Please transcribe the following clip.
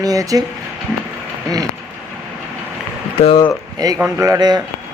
নিয়েছি। তো এই কন্ট্রোলারে।